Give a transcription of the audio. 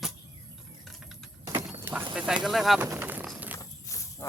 ไปใส่กันเลยครับ